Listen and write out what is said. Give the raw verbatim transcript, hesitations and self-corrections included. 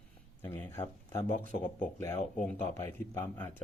อย่างเงี้ยครับ ถ้าบล็อกสกปรกแล้วองค์ต่อไปที่ปั๊มอาจจะ